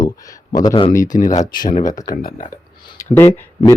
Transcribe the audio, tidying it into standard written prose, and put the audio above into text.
మొదట నీతిని రాజ్యాన్ని వెతకండి అన్నాడు. అంటే మీరు